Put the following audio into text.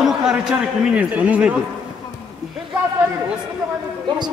Mă, care ce are cu mine ăsta, nu vede.